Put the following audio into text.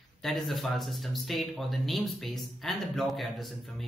That is the file system state or the namespace and the block address information.